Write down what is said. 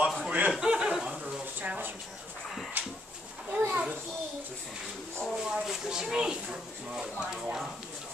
For you. You have tea. What you mean?